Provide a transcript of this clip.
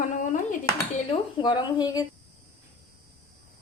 ঘনও নয়। এদিকে তেলও গরম হয়ে গেছে।